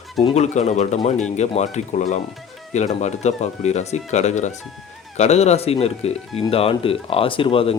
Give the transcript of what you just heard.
உங்களுக்கான வருடமாக நீங்கள் மாற்றிக்கொள்ளலாம். இதில் நம்ம அடுத்த பார்க்கக்கூடிய ராசி கடகராசி. கடகராசினருக்கு இந்த ஆண்டு ஆசீர்வாதங்கள்.